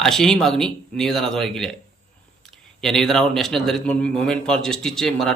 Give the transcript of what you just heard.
अशीही मागणी निवेदनाद्वारे केली आहे. या निवेदनावर national Dalit movement for जस्टिसचे Maratha.